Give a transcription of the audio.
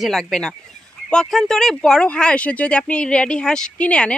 লাগবে না। পক্ষান্তরে বড় হাঁস যদি আপনি রেডি হাঁস কিনে আনেন,